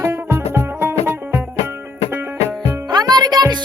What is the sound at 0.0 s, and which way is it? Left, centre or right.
Music, right.